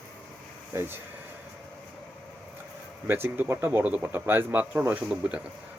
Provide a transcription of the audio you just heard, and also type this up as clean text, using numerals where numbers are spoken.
এই যে ম্যাচিং দোপাট্টা, বড় দোপাট্টা, প্রাইস মাত্র 990 টাকা।